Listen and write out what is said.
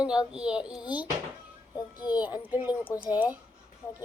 여기에 안 뚫린 곳에 여기.